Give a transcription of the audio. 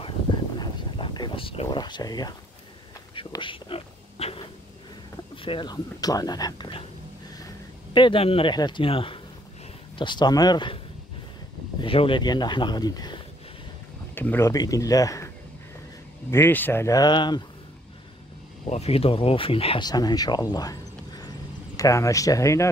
العقيلة الصغيرة حتى هي، شوف فعلا طلعنا الحمد لله. إذا رحلتنا تستمر، الجولة ديالنا حنا غادي نكملوها بإذن الله بسلام وفي ظروف حسنة إن شاء الله كما اشتهينا.